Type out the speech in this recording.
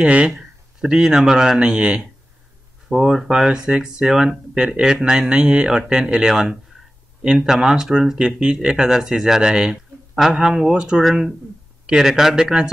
है, 3 नंबर वाला नहीं है, 4 5 6 7 फिर 8 9 नहीं है और 10 11। इन तमाम स्टूडेंट्स की फ़ीस 1000 से ज़्यादा है। अब हम वो स्टूडेंट के रिकॉर्ड देखना।